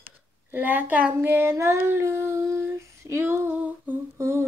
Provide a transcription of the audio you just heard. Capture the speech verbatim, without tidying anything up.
Like I'm gonna lose you.